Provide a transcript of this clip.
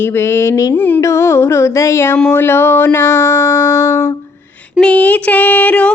నీవే నిండు హృదయములోనా. నీ చేరు.